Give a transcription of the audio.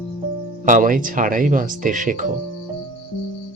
আমায় ছাড়াই বাঁচতে শেখো।